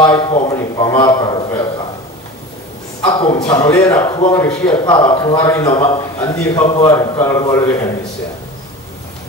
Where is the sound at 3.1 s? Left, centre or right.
Centre.